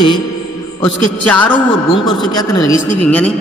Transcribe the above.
उसके चारों ओर घूमकर उसे क्या करने लगे, स्निफिंग यानी।